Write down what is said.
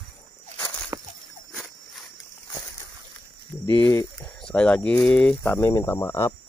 Jadi sekali lagi kami minta maaf.